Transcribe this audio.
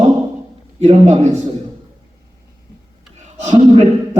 이런 말을 했어요. 100.